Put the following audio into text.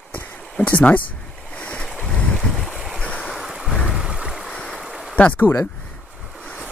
Which is nice. That's cool though.